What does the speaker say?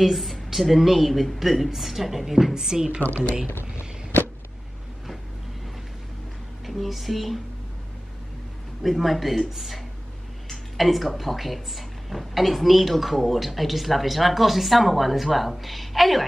Is to the knee with boots. I don't know if you can see properly. Can you see? With my boots. And it's got pockets. And it's needle cord. I just love it. And I've got a summer one as well. Anyway.